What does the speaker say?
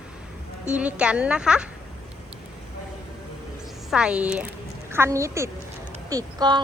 Elegant นะคะ ใส่ คันนี้ติดกล้อง